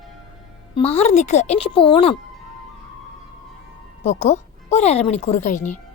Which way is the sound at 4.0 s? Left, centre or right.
Left.